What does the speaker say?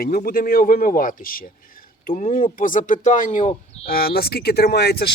Ми будемо його вимивати ще. Тому по запитанню, наскільки тримається.